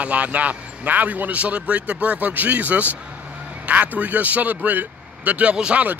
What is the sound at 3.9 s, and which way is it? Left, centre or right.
A man's voice, right.